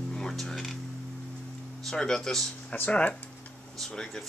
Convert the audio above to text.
One more time. Sorry about this. That's all right. That's what I get.